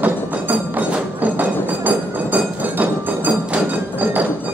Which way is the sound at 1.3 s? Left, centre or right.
Right.